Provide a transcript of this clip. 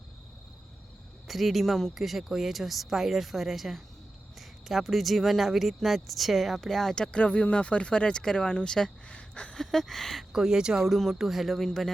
3Dમાં મૂક્યું છે કોઈએ. જો, સ્પાઈડર ફરે છે, કે આપણું જીવન આવી રીતના જ છે, આપણે આ ચક્રવ્યૂહમાં ફરફર જ કરવાનું છે. કોઈએ જો આવડું મોટું હેલોવીન બનાવ્યું.